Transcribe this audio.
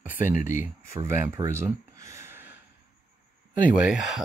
affinity for vampirism. Anyway,